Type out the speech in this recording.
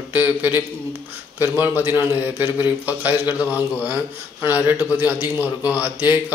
பெரும்பாலும் பார்த்தீங்கன்னா நான் பெரிய பெரிய காய்கறி கடை தான் வாங்குவேன். ஆனால் ரேட்டு பார்த்தீங்கன்னா அதிகமாக இருக்கும். அதே.